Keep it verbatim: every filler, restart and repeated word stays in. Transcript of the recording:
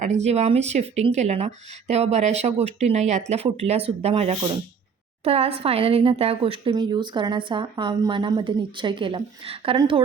आणि जेव्हा आम्ही शिफ्टिंग केलं ना, तेव्हा बऱ्याचशा गोष्टी ना यातल्या फुटल्यासुद्धा माझ्याकडून. तर आज फायनली ना त्या गोष्टी मी यूज करण्याचा मनामध्ये निश्चय केला, कारण थोडं.